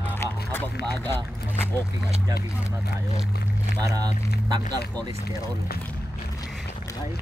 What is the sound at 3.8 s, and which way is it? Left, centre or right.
Speech, right.